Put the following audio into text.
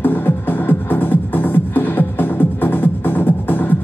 (no speech)